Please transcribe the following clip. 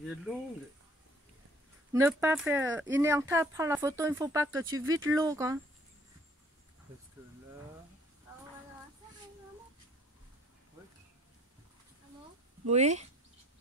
Il est longue. Ne pas faire. Il est en train de prendre la photo, il ne faut pas que tu vides l'eau, quoi. Parce que là. Oui.